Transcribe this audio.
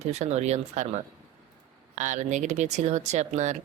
Infusion, Orion Pharma. আর নেগেটিভে ছিল হচ্ছে আপনার।